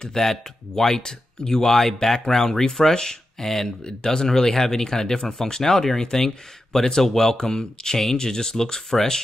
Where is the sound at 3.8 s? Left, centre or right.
Left.